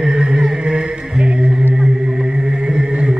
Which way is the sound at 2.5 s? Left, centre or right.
Right.